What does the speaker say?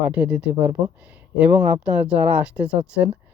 পাঠিয়ে দিতে পারবো। এবং আপনারা যারা আসতে চাচ্ছেন।